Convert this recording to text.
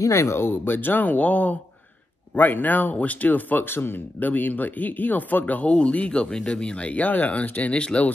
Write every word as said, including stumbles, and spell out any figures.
He not even old, but John Wall right now will still fuck some W N B A. He, he gonna fuck the whole league up in W N B A. Like, y'all gotta understand this level.